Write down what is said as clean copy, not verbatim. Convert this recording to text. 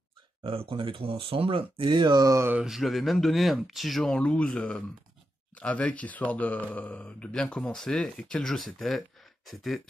qu'on avait trouvé ensemble. Et je lui avais même donné un petit jeu en loose avec, histoire de bien commencer. Et quel jeu c'était? C'était